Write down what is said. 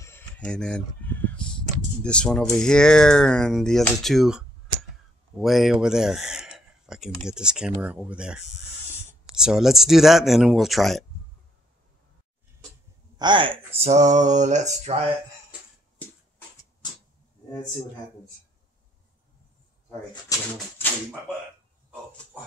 And then this one over here and the other two way over there. If I can get this camera over there. So let's do that and then we'll try it. All right, so let's try it. Let's see what happens. Sorry, my butt. Oh.